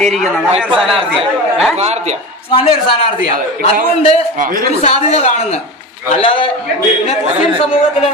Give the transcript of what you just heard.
നല്ലൊരു സ്ഥാനാർത്ഥിയാണ്. നല്ലൊരു സ്ഥാനാർത്ഥിയാണ്. അതുകൊണ്ട് ഒരു സാധ്യത കാണുന്നു. അല്ലാതെ പിന്നെ ക്രിസ്ത്യൻ സമൂഹത്തിലെ.